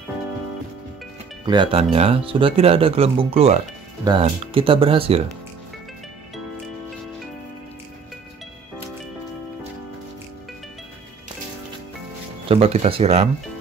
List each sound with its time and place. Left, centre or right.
1.4 s speech: centre
12.4 s speech: right